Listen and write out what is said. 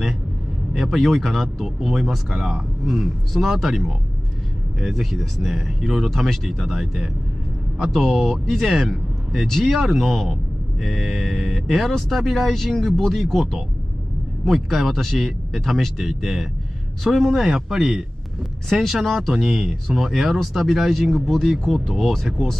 ね、やっぱり良いかなと思いますから、そのあたりも、ぜひですね、いろいろ試していただいて、あと、以前、GR の、エアロスタビライジングボディコートも一回私、試していて、それもね、やっぱり洗車の後にそのエアロスタビライジングボディコートを施工す